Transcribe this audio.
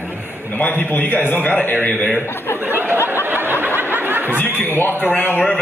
And the white people, you guys don't got an area there. Because you can walk around wherever.